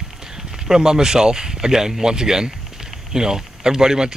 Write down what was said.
But I'm by myself, again, once again. You know, everybody went to